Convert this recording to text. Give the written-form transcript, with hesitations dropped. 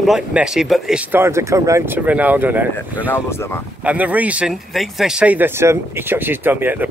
Like Messi, but it's starting to come round to Ronaldo now. Yeah, Ronaldo's the man. And the reason they say that he chucks his dummy at the